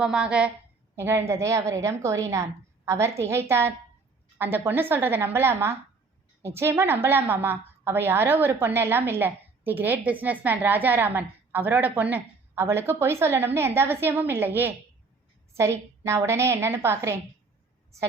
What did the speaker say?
கோபமாக நிகழ்ந்ததை அவரிடம் கூறினான். அவர் திகைத்தார். அந்த பொண்ணு சொல்றதை நம்பலாமா? நிச்சயமா நம்பலாம் மாமா. அவ யாரோ ஒரு பொண்ணெல்லாம் இல்லை, தி great businessman Rajaraman அவரோட பொண்ணு. அவளுக்கு பொய் சொல்லணும்னு எந்த அவசியமும் இல்லையே. சரி, நான் உடனே என்னன்னு பார்க்குறேன். சரி.